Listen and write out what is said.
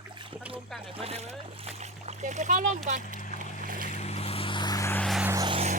ท่านรวมกลางให้เพื่อนได้เว้ย เดี๋ยวกูเข้าร่มก่อน